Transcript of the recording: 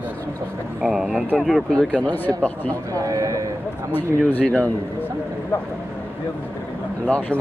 Voilà, on a entendu le coup de canon, c'est parti. Team New Zealand. Largement.